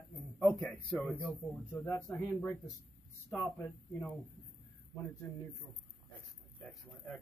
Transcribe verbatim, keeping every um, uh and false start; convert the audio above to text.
And, and Okay, so it's go forward. So that's the handbrake to stop it, you know, when it's in neutral. Excellent, excellent, excellent.